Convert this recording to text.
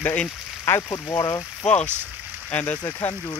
The output water first, and the second you.